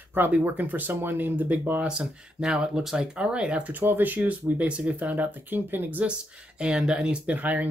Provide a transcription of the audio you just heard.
probably working for someone named the Big Boss. And now it looks like, all right, after 12 issues, we basically found out the Kingpin exists, and he's been hiring